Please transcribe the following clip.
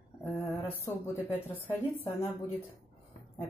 Рассол будет опять расходиться, она будет